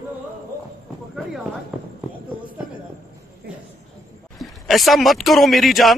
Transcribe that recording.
ऐसा मत करो मेरी जान।